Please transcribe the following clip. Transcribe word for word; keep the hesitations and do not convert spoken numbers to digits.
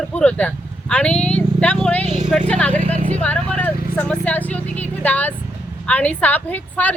भरपूर होत्या आणि त्यामुळे इकडच्या नागरिकांची वारंवार समस्या अशी होती की इथे डास आणि साप हे फार.